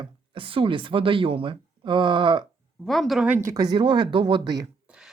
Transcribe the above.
Суліс, водойоми. Вам, дорогенькі козіроги, до води.